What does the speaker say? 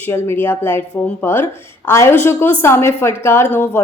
Social media platform પર આયોજકો સામે ફટકારનો.